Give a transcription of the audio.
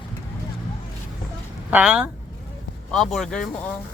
Ha? Oh, burger mo oh.